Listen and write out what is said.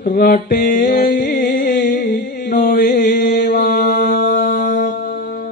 රටේ නොවේවා.